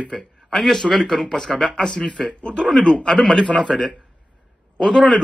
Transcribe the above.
Fɛ an ye Choguel kanu parce que a bɛ Asimi fɛ, o dɔrɔn de don. A bɛ Mali fana fɛ dɛ, o dɔrɔn de don.